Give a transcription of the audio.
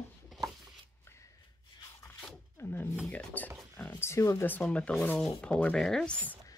And then you get two of this one with the little polar bears.